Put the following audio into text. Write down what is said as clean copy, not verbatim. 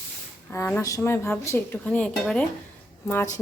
আর আনার সময় ভাবছি একটুখানি একেবারে মাছ।